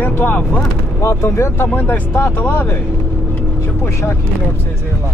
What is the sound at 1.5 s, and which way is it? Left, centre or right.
Speech, left.